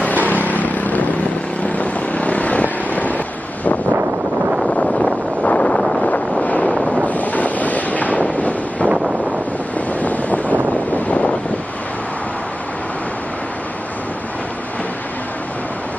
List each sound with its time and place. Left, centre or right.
0.0 s vehicle: left
5.4 s wind noise: left
10.0 s wind noise: left